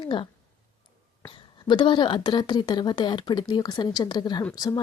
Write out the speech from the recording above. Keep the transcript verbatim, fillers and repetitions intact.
బుధవారం అర్ధరాత్రి తర్వాత ఏర్పడింది ఒక శని చంద్రగ్రహణం. సుమారు.